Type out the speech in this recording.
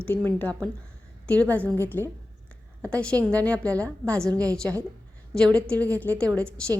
3 मिनटं आपण तीळ भाजून घेतले. आता शेंगदाणे आपल्याला भाजून घ्यायचे आहेत. जेवढे तीळ घेतले तेवढेच.